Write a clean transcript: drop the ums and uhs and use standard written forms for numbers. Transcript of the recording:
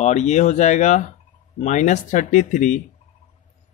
और ये हो जाएगा -33।